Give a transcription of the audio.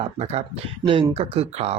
นะครับหนึ่งก็คือขาว